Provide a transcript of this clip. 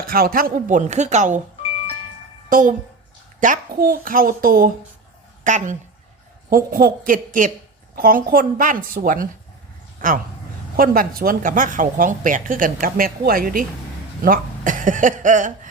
เข่าทั้งอุบลคือเก่า โต จับคู่เข่าโต กัน 6677ของคนบ้านสวน เอ้า คนบ้านสวนกับมาเข่าของแปลกคือกันกับแม่ครัวอยู่ดิ เนาะ